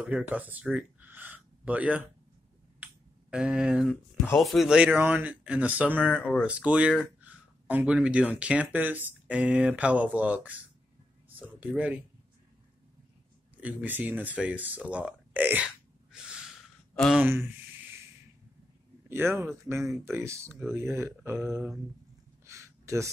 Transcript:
Over here across the street. But yeah. And hopefully later on in the summer or a school year, I'm going to be doing campus and powwow vlogs. So be ready. You can be seeing this face a lot. Hey. Yeah, that's mainly basically it. Just.